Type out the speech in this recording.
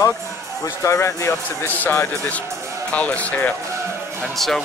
Was directly up to this side of this palace here, and so